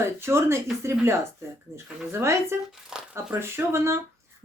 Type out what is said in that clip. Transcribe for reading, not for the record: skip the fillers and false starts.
Чорне і сріблясте книжка називається. А про що вона?